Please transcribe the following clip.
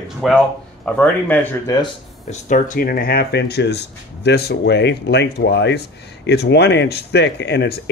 Well, I've already measured this. It's 13.5 inches this way, lengthwise. It's 1 inch thick and it's